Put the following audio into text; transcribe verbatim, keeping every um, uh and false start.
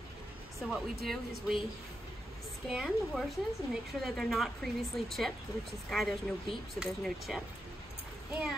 So what we do is we scan the horses and make sure that they're not previously chipped, which this guy, there's no beep, so there's no chip. And